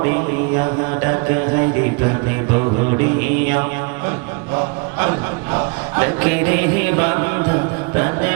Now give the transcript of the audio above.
বড়িয়া, ডাক হাইরে প্রাণে বড়িয়া, ডাকে রে বান্ধা প্রাণে।